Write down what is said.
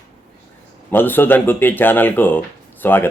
మధుసూదన్ గుత్తి ఛానల్కు స్వాగతం.